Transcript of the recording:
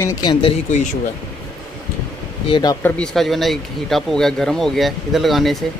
के अंदर ही कोई इशू है। ये अडाप्टर भी इसका जो है ना हीटअप हो गया, गर्म हो गया है इधर लगाने से।